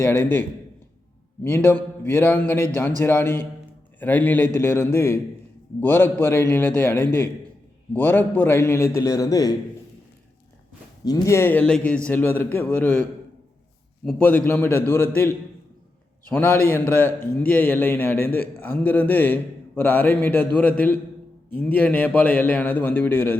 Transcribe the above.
அடைந்து மீண்டும் வீராங்கனை ஜான்சிராணி ரயில் நிலையத்திலிருந்து கோரக்பூர் ரயில் நிலையத்தை அடைந்து கோரக்பூர் ரயில் நிலையத்திலிருந்து இந்திய எல்லைக்கு செல்வதற்கு ஒரு 30 கிலோமீட்டர் தூரத்தில் சோனாலி என்ற இந்திய எல்லையினை அடைந்து அங்கிருந்து ஒரு அரை மீட்டர் தூரத்தில் இந்திய நேபாள எல்லையானது வந்துவிடுகிறது.